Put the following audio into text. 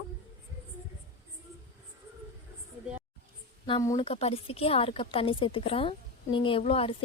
நான் 3 கப் அரிசிக்கு 6 கப் தண்ணி சேர்த்துக்கிறேன். நீங்கள் எவ்வளோ அரிசி